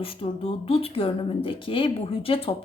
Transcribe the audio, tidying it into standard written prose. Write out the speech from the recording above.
Oluşturduğu dut görünümündeki bu hücre.